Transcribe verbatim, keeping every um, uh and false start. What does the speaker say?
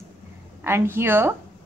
And here.